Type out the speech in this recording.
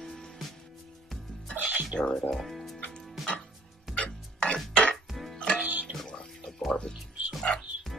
Stir it up. Stir up the barbecue sauce.